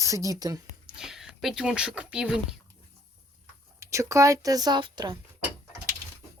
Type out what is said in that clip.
Сидіти. Петюнчик півень. Чекайте завтра.